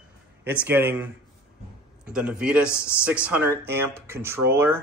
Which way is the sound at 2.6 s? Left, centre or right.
Centre.